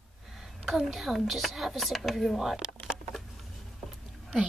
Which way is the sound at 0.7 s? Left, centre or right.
Centre.